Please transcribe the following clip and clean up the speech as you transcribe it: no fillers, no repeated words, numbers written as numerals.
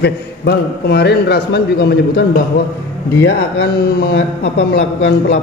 Oke, Bang, kemarin Razman juga menyebutkan bahwa dia akan melakukan